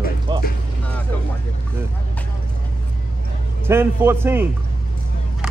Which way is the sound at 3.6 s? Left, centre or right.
Centre.